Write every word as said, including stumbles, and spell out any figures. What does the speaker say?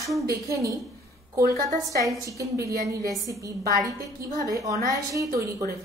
আসুন দেখে নিই Kolkata style chicken biryani recipe বাড়িতে কিভাবে অনায়াসেই তৈরি করে।